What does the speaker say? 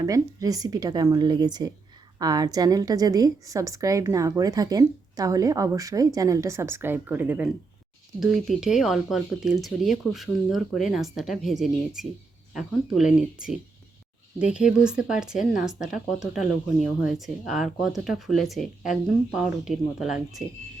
রেসিপিটা কেমন লেগেছে। আর চ্যানেলটা যদি সাবস্ক্রাইব না করে থাকেন তাহলে অবশ্যই চ্যানেলটা সাবস্ক্রাইব করে দেবেন। দুই পিঠেই অল্প অল্প তেল ছড়িয়ে খুব সুন্দর করে নাস্তাটা ভেজে নিয়েছি। এখন তুলে নিচ্ছি। দেখেই বুঝতে পারছেন নাস্তাটা কতটা লোভনীয় হয়েছে আর কতটা ফুলেছে, একদম পাউরুটির মতো লাগছে।